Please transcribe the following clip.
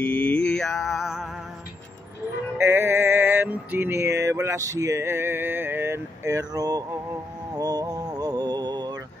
En tinieblas y en error.